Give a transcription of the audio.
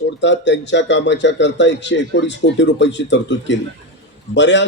सोडतात त्यांच्या कामाच्या करता 119 कोटी रुपयाची तरतूद केली. बऱ्याच.